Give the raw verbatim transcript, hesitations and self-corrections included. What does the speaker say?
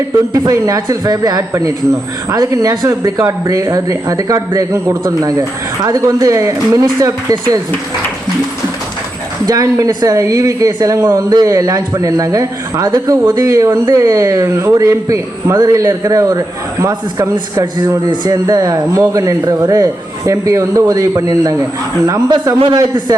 Twenty five natural fibre add பண்ணிட்டு இருந்தோம். அதுக்கு national record break record பிரேக்கும் கொடுத்துருந்தாங்க. அதுக்கு வந்து Minister of Textiles, Joint Minister E V K Elangovan வந்து லான்ச் பண்ணியிருந்தாங்க. அதுக்கு உதவியை வந்து ஒரு எம்பி, மதுரையில் இருக்கிற ஒரு மார்க்சிஸ்ட் கம்யூனிஸ்ட் கட்சியினுடைய சேர்ந்த மோகன் என்றவர் எம்பியை வந்து உதவி பண்ணியிருந்தாங்க. நம்ம சமுதாயத்தை.